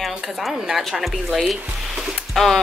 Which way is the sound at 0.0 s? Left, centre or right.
Centre.